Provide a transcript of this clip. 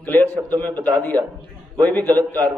Clear शब्दों में बता दिया, कोई भी गलत कार्रवाई।